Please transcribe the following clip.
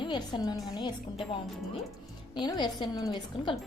వేరుశనగ నూనె కానీ వేసుకుంటే బాగుంటుంది. నేను వేరుశనగ నూనె వేసుకుని.